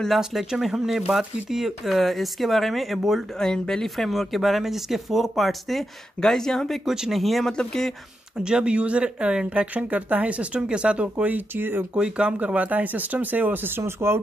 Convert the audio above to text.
Last lecture में हमने बात की थी इसके बारे में, bolt and Bailey framework के बारे में, जिसके 4 पार्ट्स थे। गाइस यहाँ पे कुछ नहीं है, मतलब कि जब यूज़र इंटरेक्शन करता है सिस्टम के साथ और कोई चीज़ कोई काम करवाता है सिस्टम से और सिस्टम उसको आउट।